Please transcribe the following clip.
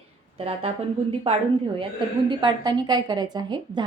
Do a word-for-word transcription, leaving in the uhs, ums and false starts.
तर आता आपण बुंदी पाडून घेऊया. तर बुंदी पाडताना काय करायचं आहे,